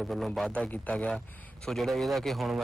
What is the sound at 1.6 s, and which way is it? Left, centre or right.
Speech, centre.